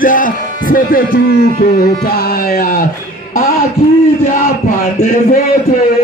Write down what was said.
Sote tuko tayari, akija pande zote.